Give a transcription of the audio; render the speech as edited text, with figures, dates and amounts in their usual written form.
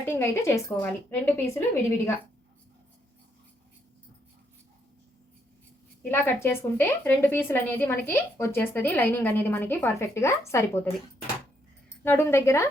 Cutting అయితే చేసుకోవాలి. రెండు పీసులు విడివిడిగా ఇలా కట్ చేసుకుంటే రెండు పీసులు అనేది మనకి వచ్చేస్తుంది. లైనింగ్ అనేది మనకి పర్ఫెక్ట్గా సరిపోతుంది. నడుం దగ్గర